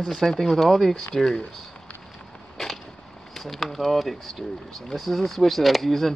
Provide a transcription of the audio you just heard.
It's the same thing with all the exteriors. Same thing with all the exteriors. And this is the switch that I was using.